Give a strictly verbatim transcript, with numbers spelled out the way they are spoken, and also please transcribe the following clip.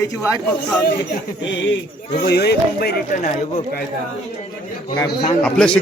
याची वाट बघतो आम्ही. ह्यो एक मुंबई रिटर्न आहे बघ काय. आपल्या.